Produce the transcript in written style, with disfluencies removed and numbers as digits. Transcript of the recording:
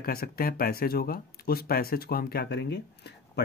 कह सकते हैं पैसेज होगा, उस पैसेज को हम क्या करेंगे,